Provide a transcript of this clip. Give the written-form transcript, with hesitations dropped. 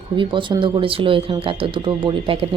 খুবই পছন্দ করেছিল এখানকার, তো দুটো বড়ির প্যাকেট।